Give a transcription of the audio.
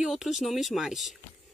E outros nomes mais.